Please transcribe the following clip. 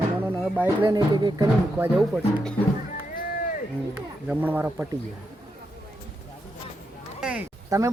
હવે બાઇક લઈને એક એક એક કરીને મૂકવા જવું પડશે. જમણવારો પટી ગયો. તમે.